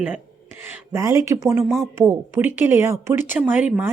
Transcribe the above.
வேலைக்கு போகணுமா போ, பிடிக்கலையா பிடிச்ச மாதிரி.